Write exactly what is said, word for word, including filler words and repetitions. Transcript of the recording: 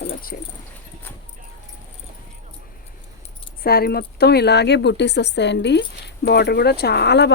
Colour చీర. శారీ మొత్తం ఇలాగే బుట్టీస్ వస్తాయండి. బార్డర్ కూడా చాలా.